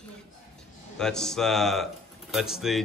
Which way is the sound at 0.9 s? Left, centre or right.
Centre.